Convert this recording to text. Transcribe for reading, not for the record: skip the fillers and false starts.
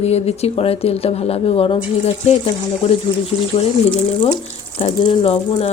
দিয়ে দিচ্ছি। কড়াই তেলটা ভালোভাবে গরম হয়ে গেছে, এটা ভালো করে ঝুড়ি ঝুড়ি করে ভেজে নেব। তার জন্য লবণ।